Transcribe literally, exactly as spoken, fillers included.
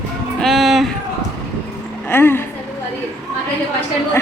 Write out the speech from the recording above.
ఆ. ఆ.